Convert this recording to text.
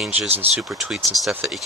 Changes and super tweets and stuff that you